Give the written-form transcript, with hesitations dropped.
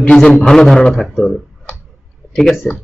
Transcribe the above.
Design ভালো ধারণা থাকতে হবে, ঠিক আছে?